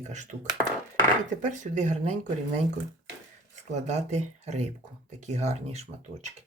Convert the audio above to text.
Штук. І тепер сюди гарненько, рівненько складати рибку. Такі гарні шматочки.